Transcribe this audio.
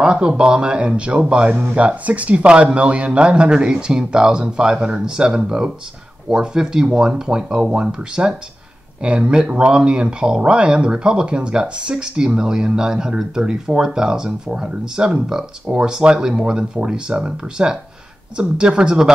Barack Obama and Joe Biden got 65,918,507 votes, or 51.01%. And Mitt Romney and Paul Ryan, the Republicans, got 60,934,407 votes, or slightly more than 47%. It's a difference of about